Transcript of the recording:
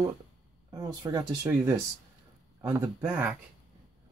I almost forgot to show you this. On the back,